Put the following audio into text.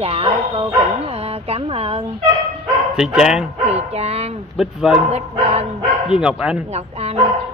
Gạo cô cũng cảm ơn Thị Trang, Thị Trang, Bích Vân, Bích Vân, với Ngọc Anh. Ngọc Anh.